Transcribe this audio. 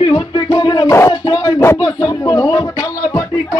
হুনবি কবিরা জয় বাবা শম্ভু থালা বাটি।